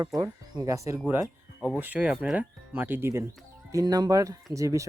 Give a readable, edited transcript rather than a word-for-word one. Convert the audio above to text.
পর গাছের গোড়ায় অবশ্যই আপনারা মাটি দিবেন। 3 নাম্বার যে বিষয়।